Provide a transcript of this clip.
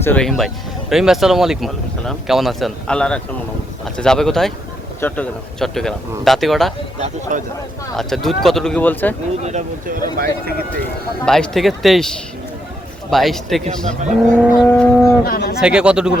রহিম ভাই। রহিম ভাই, আসসালামু আলাইকুম। সালাম। কেমন আছেন? আল্লাহ রাখছে মোটামুটি। আচ্ছা, যাবে কোথায়? চট্টগ্রাম। চট্টগ্রাম। দাঁতে কটা? দাঁতে 6 দাঁত। আচ্ছা, দুধ কতটুকু বলছে? দুধ এটা বলছে ওরা 22 থেকে 23। 22 থেকে 23, 22 থেকে কতটুকু?